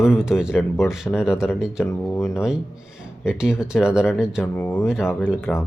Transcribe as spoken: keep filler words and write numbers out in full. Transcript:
আবির্ভূত হয়েছিলেন। বরসানায় রাধারানীর জন্মভূমি নয়, এটি হচ্ছে রাধারানীর জন্মভূমি রাভেল গ্রাম।